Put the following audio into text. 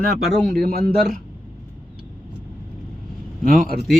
Na parong di na maandar. No, RTA.